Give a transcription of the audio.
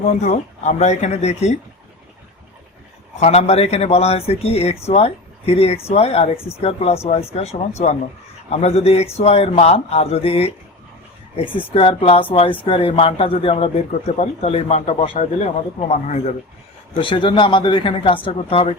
বন্ধু, আমরা এখানে দেখি খ নাম্বারে এখানে বলা হয়েছে কি x y 3xy আর x square plus y square সমান 54। আমরা যদি এক্স ওয়াই এর মান আর যদি x square plus y square এই মানটা যদি আমরা বের করতে পারি, তাহলে এই মানটা বসায় দিলে আমাদের প্রমাণ হয়ে যাবে। তো সেজন্য আমাদের এখানে কাজটা করতে হবে।